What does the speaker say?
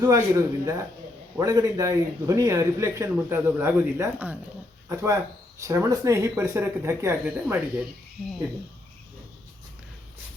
ಮೃದುವಾಗಿರೋದ್ರಿಂದ ಒಳಗಡೆಯಿಂದ ಈ ಧ್ವನಿಯ ರಿಫ್ಲೆಕ್ಷನ್ ಮುಂತಾದವುಗಳಾಗೋದಿಲ್ಲ. ಆಗಲ್ಲ. ಅಥವಾ ಶ್ರವಣ ಸ್ನೇಹಿ ಪರಿಸರಕ್ಕೆ ಧಕ್ಕೆ ಆಗದೆ ಮಾಡಿದೆ ಇದು.